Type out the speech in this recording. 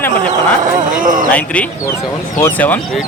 Number చెప్పనా? 93 47 47.